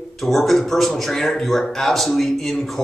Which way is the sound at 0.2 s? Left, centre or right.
Centre.